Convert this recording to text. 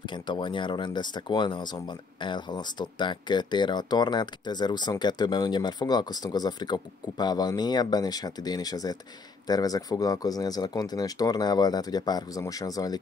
Egyébként tavaly nyáron rendeztek volna, azonban elhalasztották télre a tornát. 2022-ben ugye már foglalkoztunk az Afrika kupával mélyebben, és hát idén is ezért tervezek foglalkozni ezzel a kontinens tornával, de hát ugye párhuzamosan zajlik.